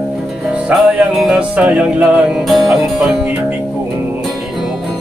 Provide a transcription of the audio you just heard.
Sayang na sayang lang ang pag-ibig kong.